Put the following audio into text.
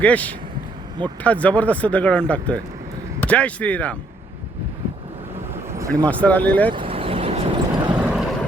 योगेश मोठा जबरदस्त दगड आणून टाकतोय. जय श्रीराम. आणि मास्तर आलेले आहेत.